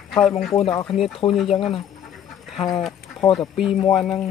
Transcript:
ខ្លាចបងប្អូនទាំងអស់គ្នាធុញអញ្ចឹងណាថាផុសតែពីរមាន់ហ្នឹង។